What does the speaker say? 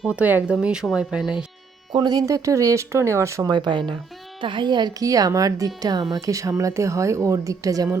ও তো একদমই সময় পায় না, কোনো দিন তো একটু রেস্টও নেওয়ার সময় পায় না। তাই আর কি আমার দিকটা আমাকে সামলাতে হয়, ওর দিকটা যেমন।